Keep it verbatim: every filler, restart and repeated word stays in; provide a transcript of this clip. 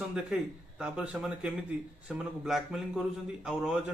ଦେଖେଇ ତାପରେ ସେମାନେ କେମିତି ସେମାନଙ୍କୁ ବ୍ଲାକମେଲିଂ କରୁଛନ୍ତି ଆଉ ର।